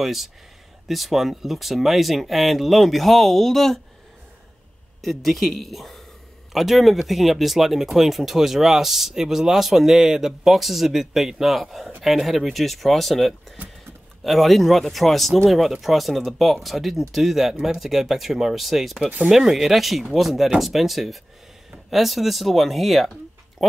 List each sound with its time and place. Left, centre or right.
0.0 s speech: centre
5.0 s speech: centre
19.0 s speech: centre
19.3 s speech: centre